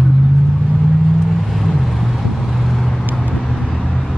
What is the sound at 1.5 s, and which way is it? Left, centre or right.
Vehicle, centre.